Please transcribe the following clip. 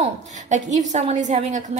Like if someone is having a